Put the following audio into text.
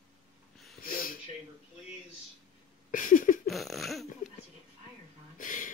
Clear the chamber, please. I'm about to get fired, Ron.